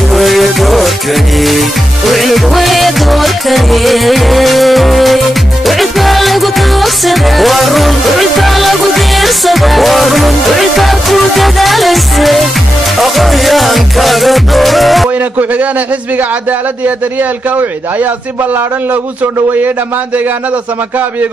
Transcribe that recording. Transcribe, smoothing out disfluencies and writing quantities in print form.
Weeye doorkani. UCID weeye doorkani, UCID baa lagu doogsadaa, UCID baa lagu diirsadaa, UCID baa ku dadaalaysa. Aqoonyahankaaga dooro. Weyne ku-xigeenka xisbiga Cadaaladda iyo Daryeelka UCID ayaa si ballaadhan loogu soo dhoweeyey dhammaan deegaanada Samakaab iyo.